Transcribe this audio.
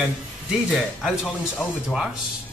Diede, Uithollings Overdwars.